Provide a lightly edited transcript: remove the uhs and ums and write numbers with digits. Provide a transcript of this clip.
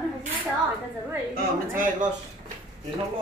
Me ntxhais los, ces no.